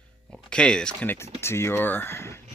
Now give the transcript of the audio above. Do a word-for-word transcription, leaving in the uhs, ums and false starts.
Okay, let's connect it to your.